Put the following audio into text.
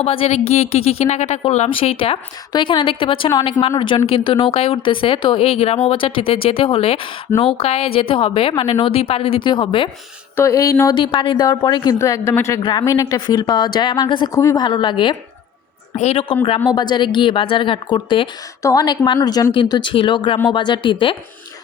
বাজারে গিয়ে কী কী কেনাকাটা করলাম সেইটা। তো এখানে দেখতে পাচ্ছেন অনেক মানুষজন কিন্তু নৌকায় উঠতেছে। তো এই গ্রাম্য বাজারটিতে যেতে হলে নৌকায় যেতে হবে, মানে নদী পাড়ি দিতে হবে। তো এই নদী পাড়ি দেওয়ার পরে কিন্তু একদম একটা গ্রামীণ একটা ফিল পাওয়া যায়। আমার কাছে খুবই ভালো লাগে এইরকম গ্রাম্য বাজারে গিয়ে বাজারঘাট করতে। তো অনেক মানুষজন কিন্তু ছিল গ্রাম্য বাজারটিতে।